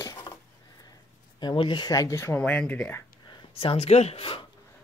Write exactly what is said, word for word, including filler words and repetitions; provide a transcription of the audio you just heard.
And we'll just slide this one right under there. Sounds good.